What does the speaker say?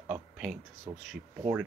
of paint. So she poured it.